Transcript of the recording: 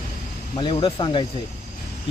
मला एवढंच सांगायचं आहे.